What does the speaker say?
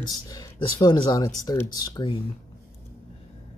This phone is on its third screen.